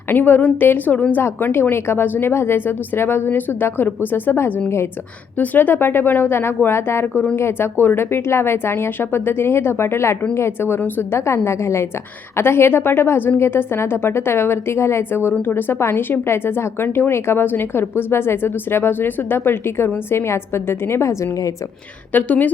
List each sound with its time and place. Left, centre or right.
0.1 s a woman's voice: left
1.7 s a woman's voice: left
10.8 s a woman's voice: left
11.3 s a woman's voice: left
22.1 s a woman's voice: left